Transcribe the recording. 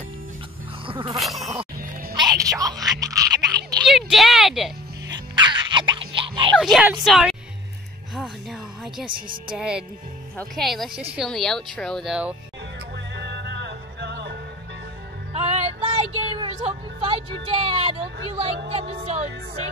You're dead! Okay, I'm sorry. Oh no, I guess he's dead. Okay, let's just film the outro though. Alright, bye gamers. Hope you find your dad. Hope you liked episode 6.